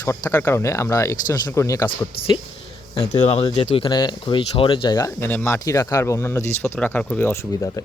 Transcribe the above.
Short থাকার কারণে আমরা এক্সটেনশন করে নিয়ে কাজ করতেছি। তো আমাদের যেহেতু এখানে খুবই শহরের জায়গা, এখানে মাটি রাখার বা অন্যান্য জিনিসপত্র রাখার খুবই অসুবিধা।